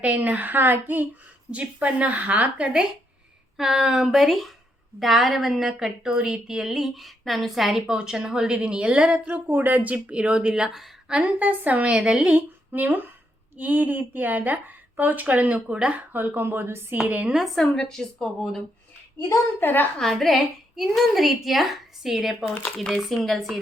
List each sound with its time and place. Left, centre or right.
0.0 s a woman's voice: centre
3.6 s a woman's voice: centre
11.1 s a woman's voice: right
17.3 s a woman's voice: centre
19.5 s a woman's voice: left
20.0 s a woman's voice: centre